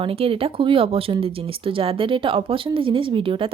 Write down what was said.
অনেকের এটা খুবই অপছন্দের জিনিস। তো যাদের এটা অপছন্দের জিনিস, ভিডিওটা